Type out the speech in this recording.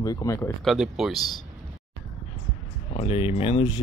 Vamos ver como é que vai ficar depois. Olha aí, menos de